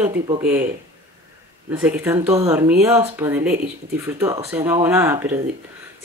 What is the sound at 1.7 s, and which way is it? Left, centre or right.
Speech, centre.